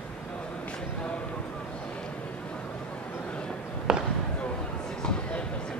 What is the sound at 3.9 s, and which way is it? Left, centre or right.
Basketball bounce, centre.